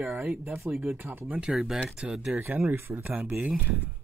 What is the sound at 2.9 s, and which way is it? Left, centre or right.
Speech, right.